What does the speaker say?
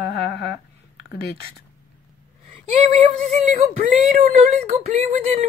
Glitched. Yeah, we have this illegal Play-Doh. Now let's go play with it.